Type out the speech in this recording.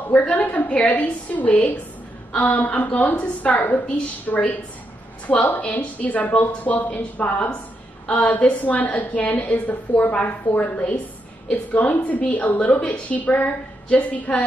We're gonna compare these two wigs. I'm going to start with the straight 12 inch. These are both 12-inch bobs. This one again is the 4x4 lace. It's going to be a little bit cheaper just because